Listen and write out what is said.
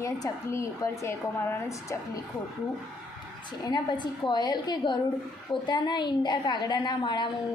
અહીંયા ચકલી ઉપર ચેકો મારવાનો છે, ચકલી ખોટું છે. એના પછી કોયલ કે ગરુડ પોતાના ઈંડા કાગડાના માળામાં.